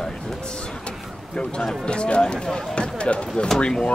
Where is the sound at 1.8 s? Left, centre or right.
Left.